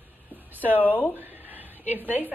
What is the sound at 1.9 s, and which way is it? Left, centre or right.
Speech, right.